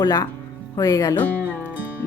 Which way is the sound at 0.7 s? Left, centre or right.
Left.